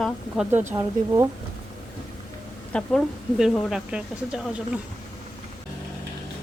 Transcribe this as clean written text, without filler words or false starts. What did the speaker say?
ঘর দোর ঝাড়ু দিব, তারপর বের হবো ডাক্তারের কাছে যাওয়ার জন্য।